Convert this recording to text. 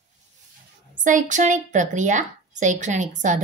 શૈક્ષણિક પ્રક્રિયા, શૈક્ષણિક સાધનો.